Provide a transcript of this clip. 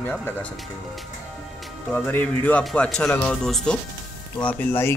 में आप लगा सकते हो। तो अगर ये वीडियो आपको अच्छा लगा हो दोस्तों तो आप ये लाइक।